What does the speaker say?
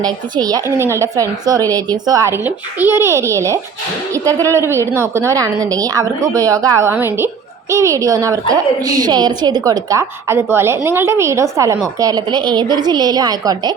Contact ചെയ്യുക. ഇനി നിങ്ങളുടെ ഫ്രണ്ട്സോ റിലേറ്റീവ്സോ ആരെങ്കിലും ഈ ഒരു ഏരിയയിൽ ഇത്തരത്തിലുള്ളൊരു വീട് നോക്കുന്നവരാണെന്നുണ്ടെങ്കിൽ അവർക്ക് ഉപയോഗമാവാൻ വേണ്ടി ഈ വീഡിയോ ഒന്ന് അവർക്ക് ഷെയർ ചെയ്ത് കൊടുക്കുക. അതുപോലെ നിങ്ങളുടെ വീടോ സ്ഥലമോ കേരളത്തിലെ ഏതൊരു ജില്ലയിലും ആയിക്കോട്ടെ.